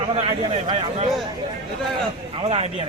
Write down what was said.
আমাদের আইডিয়া নেই ভাই, আমাদের আইডিয়া।